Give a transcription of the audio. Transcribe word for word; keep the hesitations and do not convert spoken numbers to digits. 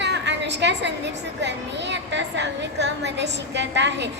अनुष्का संदीप सुकर. मी आता सहावी क मध्ये शिकत आहे.